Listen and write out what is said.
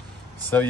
So